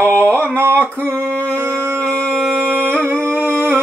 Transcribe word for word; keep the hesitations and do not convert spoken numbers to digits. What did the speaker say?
なく。